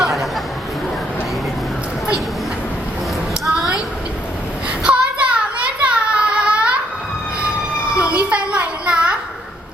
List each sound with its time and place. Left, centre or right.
0.0 s chatter: centre
4.8 s child singing: centre
8.1 s a sound: centre